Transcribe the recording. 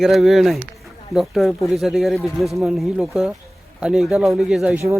वेळ नाही. Doctor, police अधिकारी, बिझनेसमन ही लोकं आणि एकदा लावली की आयुष्यमान.